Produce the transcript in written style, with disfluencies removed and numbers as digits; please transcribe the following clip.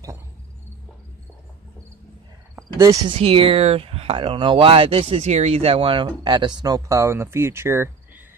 This is here. I don't know why this is here. Because I want to add a snowplow in the future.